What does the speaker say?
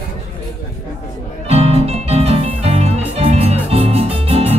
(no speech)